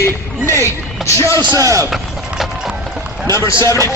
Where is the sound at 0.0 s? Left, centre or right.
Left.